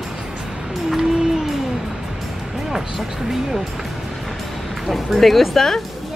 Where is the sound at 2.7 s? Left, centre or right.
Centre.